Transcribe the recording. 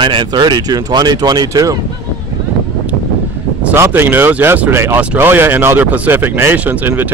And 30 June 2022. Something news yesterday. Australia and other Pacific nations.